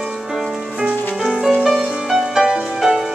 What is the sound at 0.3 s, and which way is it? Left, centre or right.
Music, centre.